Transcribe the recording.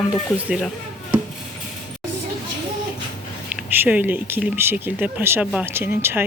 9 lira. Şöyle ikili bir şekilde Paşabahçe'nin çay